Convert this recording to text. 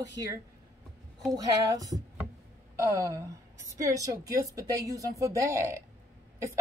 Here who have spiritual gifts, but they use them for bad. It's